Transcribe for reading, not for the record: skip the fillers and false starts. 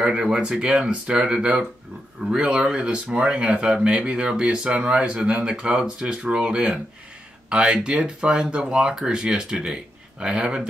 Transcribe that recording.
Once again, started out real early this morning. I thought maybe there'll be a sunrise, and then the clouds just rolled in. I did find the walkers yesterday. I haven't